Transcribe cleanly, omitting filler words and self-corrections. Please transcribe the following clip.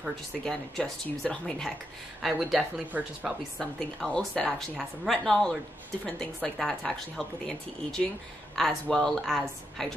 Purchase again just to use it on my neck. I would definitely purchase probably something else that actually has some retinol or different things like that to actually help with anti-aging as well as hydration.